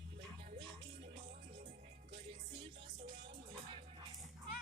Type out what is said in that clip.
When I wake in the morning, God and silver surround me.